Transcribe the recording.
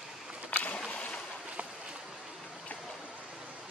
(no speech)